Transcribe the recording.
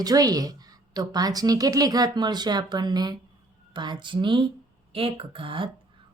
જોઈએ તો પાંચની કેટલી ઘાત મળશે આપણને? પાંચની એક ઘાત.